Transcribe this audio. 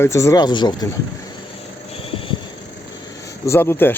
Зразу жовтим. Ззаду теж.